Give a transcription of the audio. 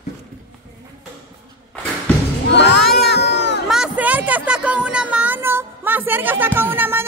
Vaya, más cerca está con una mano, más cerca está con una mano.